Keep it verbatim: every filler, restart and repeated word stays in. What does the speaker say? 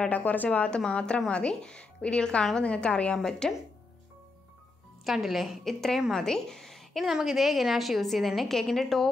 കേട്ടോ, കുറച്ച് ഭാഗത്ത് മാത്രം മതി. വീഡിയോയിൽ കാണുമ്പോൾ നിങ്ങൾക്ക് അറിയാൻ പറ്റും. കണ്ടില്ലേ, ഇത്രയും മതി. ഇനി നമുക്ക് ഇതേ ഗനാഷ് യൂസ് ചെയ്ത് തന്നെ കേക്കിന്റെ ടോപ്പ്.